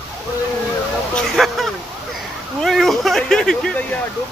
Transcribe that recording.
ओए ओए।